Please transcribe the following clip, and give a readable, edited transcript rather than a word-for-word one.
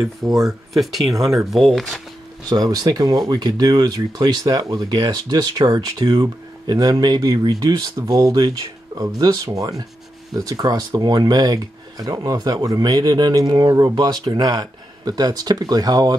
For 1500 volts. So I was thinking what we could do is replace that with a gas discharge tube and then maybe reduce the voltage of this one that's across the 1 meg. I don't know if that would have made it any more robust or not, but that's typically how